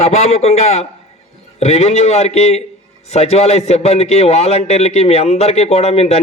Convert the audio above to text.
సభాముఖంగా రెవెన్యూ వారికి, సచివాలయ సిబ్బందికి, వాలంటీర్లకి, మీ అందరికీ కూడా మేము.